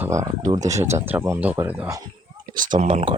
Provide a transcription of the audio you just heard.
অথবা দূরদেশের যাত্রা বন্ধ করে দেওয়া, স্তম্ভন করা।